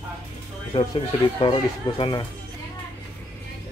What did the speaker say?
Seharusnya bisa ditaruh di sebelah sana.